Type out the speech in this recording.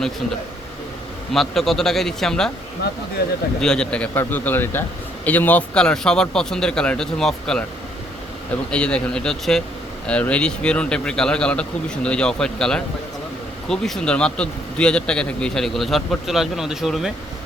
অনেক সুন্দর। মাত্র কত টাকায় দিচ্ছি আমরা? মাত্র 2000 টাকা। 2000 টাকায়। পার্পল কালার এটা। এই যে মফ কালার, সবার পছন্দের কালার, এটা হচ্ছে মফ কালার। এবং এই যে দেখেন, এটা হচ্ছে রেডিশ মেরুন টাইপের কালার, কালারটা খুবই সুন্দর। এই যে off white colour, খুবই সুন্দর। মাত্র 2000 টাকায় থাকবে এই শাড়িগুলো। ঝটপট চলে আসবেন আমাদের শোরুমে।